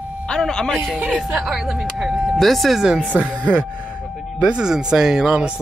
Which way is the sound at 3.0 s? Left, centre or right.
Right.